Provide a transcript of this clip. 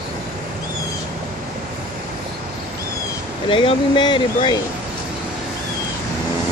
And they gonna be mad at Bray.